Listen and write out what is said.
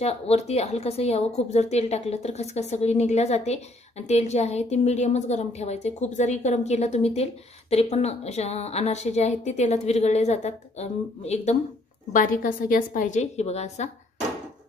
वरती हलकंसं यावं, खूप जर तेल टाकलं तर खसखस सगळी निघल्या जाते. आणि तेल जे आहे ते मीडियमच गरम ठेवायचे. खूप जरी गरम केलं तुम्ही तेल तरी पण अनारसे जे आहेत ते तेलात विरघळले जातात. एकदम बारीक असा गॅस पाहिजे. हे बघा असा.